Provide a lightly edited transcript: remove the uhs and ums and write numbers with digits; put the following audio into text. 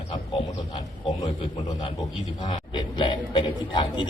นะครับของมณฑลฐานของหน่วยฝึกมณฑลฐานบก 25 เปลี่ยนแปลงไปในทิศทางที่